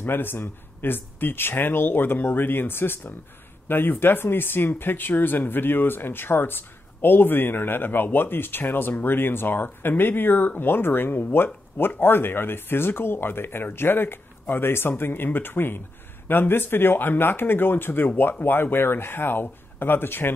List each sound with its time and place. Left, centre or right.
0.0 s speech: left